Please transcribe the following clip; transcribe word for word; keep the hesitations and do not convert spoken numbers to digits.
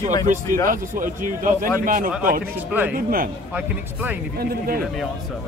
What a Christian does, that's what a Jew does. Well, any man of God should be a good man. I can explain if you, if you let me answer.